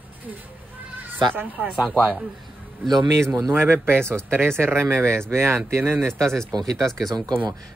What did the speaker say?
3块。 3块. Lo mismo, 9 pesos, 3 RMBs. Vean, tienen estas esponjitas que son como.